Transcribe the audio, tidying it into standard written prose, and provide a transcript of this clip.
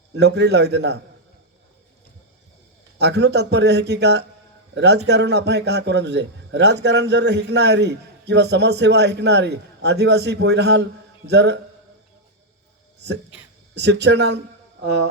नोकरी लावी देना. आखनो तात्पर्य है की का राजकारण आपण कहा करून तुझे राजकारण जर हिकणारी किंवा समाजसेवा हिकणारी आदिवासी पोयरहाल जर शिक्षणा.